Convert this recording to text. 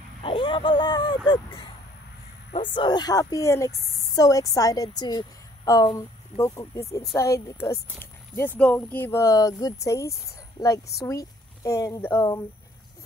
I have a lot. Look, I'm so happy and so excited to go cook this inside because this gonna give a good taste, like sweet and.